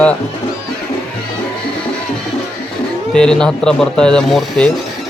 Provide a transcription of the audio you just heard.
ತೇರಿನ ಹತ್ರ ಬರ್ತಾ ಇದೆ ಮೂರ್ತಿ.